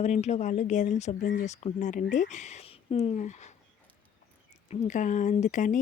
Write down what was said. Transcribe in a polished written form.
ఎవరింట్లో వాళ్ళు గేదెలను శుభ్రం చేసుకుంటున్నారండి. ఇంకా అందుకని.